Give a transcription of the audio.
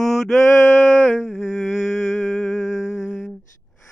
Desh.